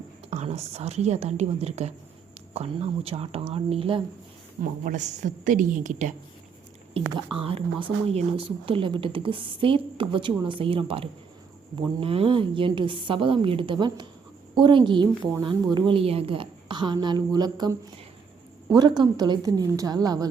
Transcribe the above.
ஆனால் சரியாக தாண்டி வந்திருக்க. கண்ணாமூச்சி ஆட்டம் ஆடினில மவளை செத்தடி என்கிட்ட. இந்த 6 மாசமாக என்னை சுத்தல விட்டதுக்கு சேர்த்து வச்சு உன்னை செய்கிறேன் பாரு ஒன்று என்று சபதம் எடுத்தவன் உறங்கியும் போனான் ஒரு வழியாக. ஆனால் உறக்கம் தொலைத்து நின்றாள் அவள்.